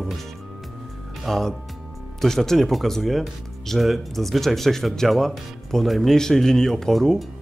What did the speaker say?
A doświadczenie pokazuje, że zazwyczaj wszechświat działa po najmniejszej linii oporu.